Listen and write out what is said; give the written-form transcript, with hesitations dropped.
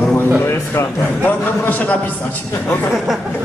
To jest skandal. To proszę napisać.